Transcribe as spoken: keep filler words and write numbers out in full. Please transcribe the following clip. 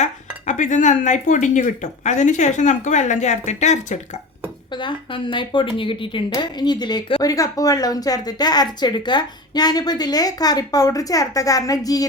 അപ്പോൾ ഇത് നന്നായി പൊടിഞ്ഞ് കിട്ടും. അതിന് ശേഷം നമുക്ക് വെള്ളം ചേർത്തിട്ട് അരച്ചെടുക്കാം. അപ്പോൾ ഇതാ നന്നായി പൊടിഞ്ഞ് കിട്ടിയിട്ടുണ്ട്. ഇനി ഇതിലേക്ക് ഒരു കപ്പ് വെള്ളവും ചേർത്തിട്ട് അരച്ചെടുക്കുക. ഞാനിപ്പോൾ ഇതിൽ കറി പൗഡർ ചേർത്ത കാരണം ജീ